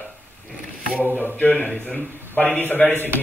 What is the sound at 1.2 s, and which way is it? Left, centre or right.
Speech, left.